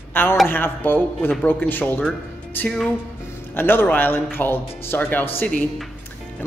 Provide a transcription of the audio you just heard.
Hour and a half boat with a broken shoulder to another island called Siargao City. And